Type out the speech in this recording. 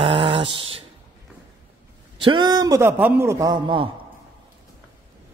아씨. 전부 다 밥무로 다 막.